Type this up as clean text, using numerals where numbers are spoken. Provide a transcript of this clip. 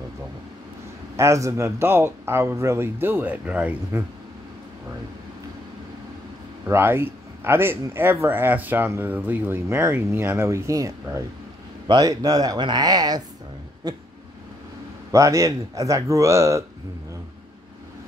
Adult. As an adult, I would really do it, right? Right. Right? I didn't ever ask Sean to legally marry me. I know he can't, right? But I didn't know that when I asked. Right. But I did as I grew up. You know.